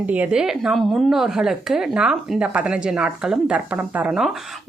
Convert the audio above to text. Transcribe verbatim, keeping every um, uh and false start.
வேண்டியது நம் முன்னோர்களுக்கு நாம் இந்த பதினஞ்சு நாட்களும் தர்ப்பணம் தரணும்.